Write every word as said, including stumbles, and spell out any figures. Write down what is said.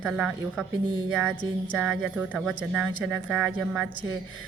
ทลังอิวคปินียาจินจายทุทวจนังชนกายมัชเช